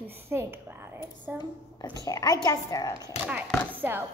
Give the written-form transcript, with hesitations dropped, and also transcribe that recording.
You think about it, so. Okay, I guess they're okay. All right, so.